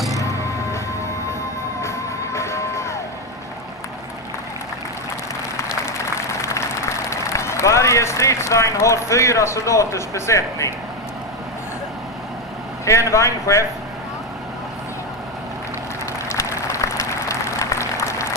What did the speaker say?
Varje stridsvagn har 4 soldaters besättning. En vagnchef.